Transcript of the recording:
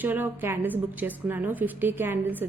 మీషోలో candles book చేసుకున్నాను. 50 candles.